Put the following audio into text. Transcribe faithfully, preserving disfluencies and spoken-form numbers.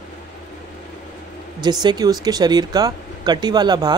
जिससे कि उसके शरीर का कटी वाला भाग।